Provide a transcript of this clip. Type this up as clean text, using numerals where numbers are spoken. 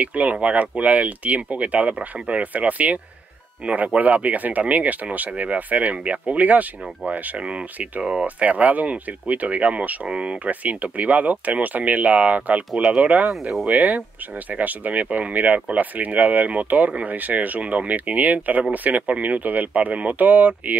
Vehículo nos va a calcular el tiempo que tarda, por ejemplo, del 0 a 100. Nos recuerda la aplicación también que esto no se debe hacer en vías públicas, sino pues en un sitio cerrado, un circuito, digamos, o un recinto privado. Tenemos también la calculadora de VE, pues en este caso también podemos mirar con la cilindrada del motor, que nos dice que es un 2500, las revoluciones por minuto del par del motor y